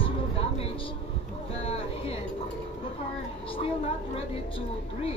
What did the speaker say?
Will damage the hen that are still not ready to breed.